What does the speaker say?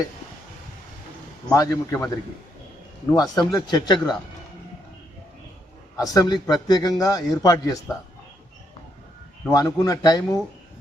మాజీ ముఖ్యమంత్రికి నువ్వు అసెంబ్లీలో చర్చకు రా, అసెంబ్లీకి ప్రత్యేకంగా ఏర్పాటు చేస్తా, నువ్వు అనుకున్న టైము.